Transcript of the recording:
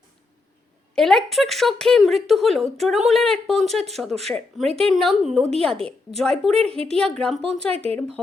Electric shock খেয়ে মৃত্যু হল তৃণমূলের এক পঞ্চায়েত সদস্যের। মৃতের নাম নদিয়া দে। জয়পুরের হেতিয়া গ্রাম পঞ্চায়েতের।